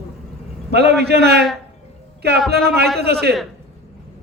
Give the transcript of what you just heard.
मला विजन आहे की आपल्याला माहीतच असेल.